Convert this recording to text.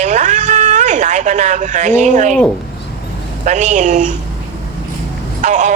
งหลายหลายพะนะ มหาเฮงเอ้ย โอ้ บัดนี้เอา